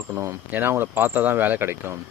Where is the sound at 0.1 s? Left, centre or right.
Right.